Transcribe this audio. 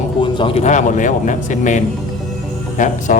คูณ2.5 หมดเลยครับผมนะเส้น main นะ